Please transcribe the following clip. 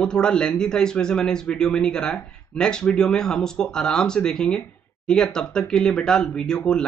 वो थोड़ा लेंदी था, इस वजह से मैंने इस वीडियो में नहीं कराया। नेक्स्ट वीडियो में हम उसको आराम से देखेंगे, ठीक है। तब तक के लिए बेटा वीडियो को।